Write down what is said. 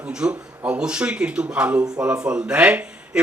পুজো অবশ্যই কিন্তু ভালো ফলাফল দেয়।